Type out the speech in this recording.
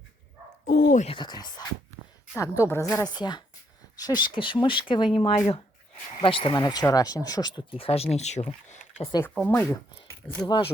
Ой, яка краса. Так, добре, зараз я шишки-шмишки винімаю. Бачите, в мене вчорашні. Що ж тут їх, аж нічого. Зараз я їх помию, зважу.